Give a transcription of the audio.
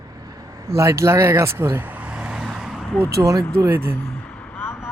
Light লাগায় কাজ করে প্রচুর, অনেক দূরে দেন।